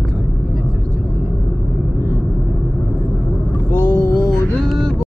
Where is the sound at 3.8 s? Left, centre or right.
Left.